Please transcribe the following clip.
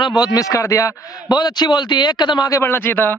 बहुत मिस कर दिया, बहुत अच्छी बॉल थी, एक कदम आगे बढ़ना चाहिए था।